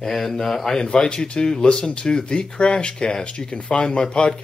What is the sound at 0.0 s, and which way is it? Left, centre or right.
Speech, centre.